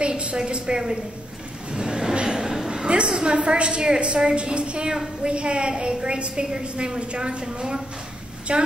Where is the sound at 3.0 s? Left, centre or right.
Right.